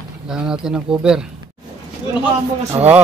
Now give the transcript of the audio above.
Kailangan natin ng cover. Oo.